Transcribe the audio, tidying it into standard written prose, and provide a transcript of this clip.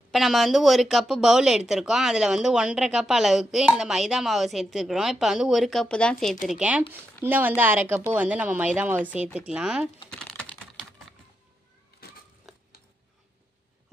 இப்போ நம்ம வந்து ஒரு கப்பு பவுல் எடுத்திருக்கோம். அதில் வந்து 1.5 கப் அளவுக்கு இந்த மைதா மாவை சேர்த்துக்கிறோம். இப்போ வந்து ஒரு கப்பு தான் சேர்த்துருக்கேன். இன்னும் வந்து அரை கப்பு வந்து நம்ம மைதா மாவு சேர்த்துக்கலாம்.